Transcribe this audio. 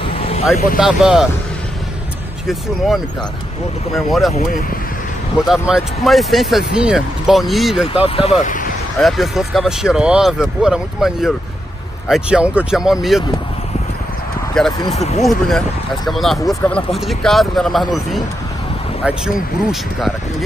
Aí botava... Esqueci o nome, cara. Pô, tô com a memória ruim, hein? Botava uma, tipo uma essênciazinha de baunilha e tal, ficava... Aí a pessoa ficava cheirosa, pô, era muito maneiro. Aí tinha um que eu tinha maior medo, que era assim no subúrbio, né? Aí ficava na rua, ficava na porta de casa, quando era mais novinho. Aí tinha um bruxo, cara, que ninguém